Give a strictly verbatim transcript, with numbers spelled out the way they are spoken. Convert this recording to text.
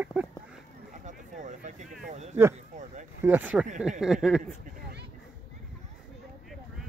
I'm not the forward. If I kick it forward, there's Yeah. gonna be a forward, right? That's right.